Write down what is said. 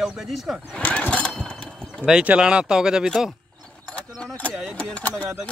होगा जी इसका? नहीं चलाना आता होगा जब तो। चलाना क्या है, ये गियर से लगा था।